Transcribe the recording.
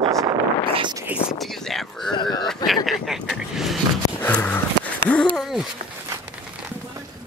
Best quesadillas ever.